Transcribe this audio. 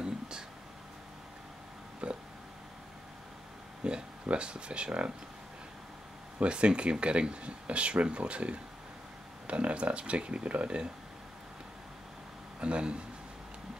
But yeah, the rest of the fish are out. We're thinking of getting a shrimp or two. I don't know if that's a particularly good idea. And then